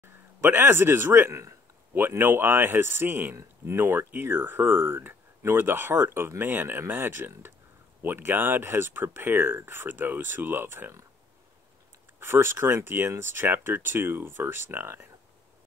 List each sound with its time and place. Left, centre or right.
0.0 s speech: right
12.2 s speech: right